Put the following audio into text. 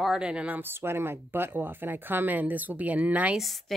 Garden and I'm sweating my butt off and I come in, this will be a nice thing.